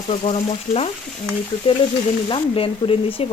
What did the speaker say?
তারপর গরম মশলা একটু তেলে ভেজে নিলাম, ব্লেন্ড করে নিয়েছি।